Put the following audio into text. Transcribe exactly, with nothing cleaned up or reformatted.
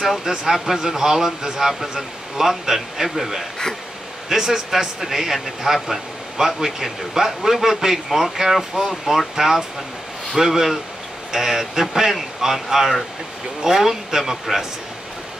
This happens in Holland, this happens in London, everywhere. This is destiny and it happened. What we can do. But we will be more careful, more tough, and we will uh, depend on our own democracy.